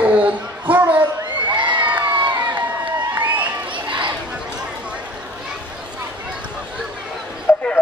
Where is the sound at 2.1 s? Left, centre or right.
Right.